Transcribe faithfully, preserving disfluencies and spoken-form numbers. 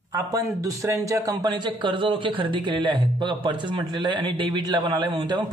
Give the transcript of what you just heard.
आपण दुसऱ्यांच्या कंपनीचे कर्ज रोखे खरेदी केलेले आहेत. बघा, परचेस म्हटलेलं आहे आणि डेबिटला पण आलाय, म्हणून ते आपण.